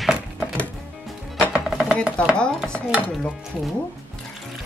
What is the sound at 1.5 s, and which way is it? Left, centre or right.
Music, centre.